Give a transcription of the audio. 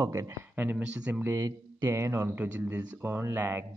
Pocket, and you must simply turn on toggle this on like.